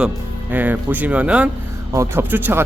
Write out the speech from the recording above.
예, 보시면은 겹주차가.